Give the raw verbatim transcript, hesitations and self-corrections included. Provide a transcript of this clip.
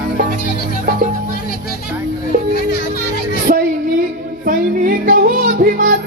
सैनिक सैनिक हो भीमा.